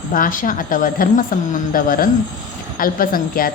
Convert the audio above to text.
ಭಾಷಾ ಅಥವಾ ಧರ್ಮ ಸಂಬಂಧವರನ್ನು ಅಲ್ಪಸಂಖ್ಯಾತ.